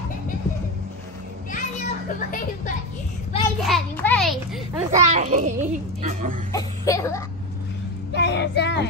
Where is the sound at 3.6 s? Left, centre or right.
Centre.